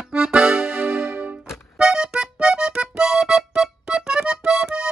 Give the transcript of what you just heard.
(no speech)